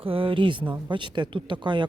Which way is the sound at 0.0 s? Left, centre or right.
Right.